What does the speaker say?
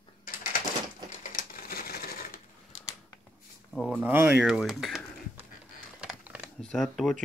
Oh, now you're awake. Is that what you